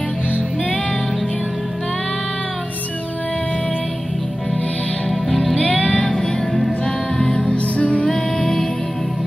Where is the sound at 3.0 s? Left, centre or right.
Left.